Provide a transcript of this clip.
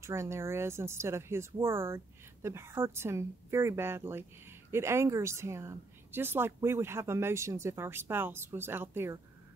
There is instead of His word that hurts him very badly. It angers him, just like we would have emotions if our spouse was out there.